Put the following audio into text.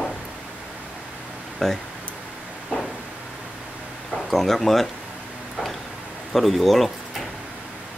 Đây, còn rất mới, có đồ dũa luôn.